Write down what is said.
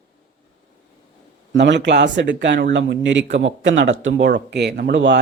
നമ്മൾ ക്ലാസ് എടുക്കാനുള്ള മുന്നൊരുക്കമൊക്കെ നടത്തുമ്പോഴൊക്കെ നമ്മൾ